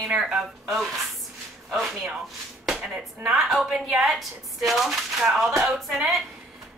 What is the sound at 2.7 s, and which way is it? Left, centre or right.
Music, centre.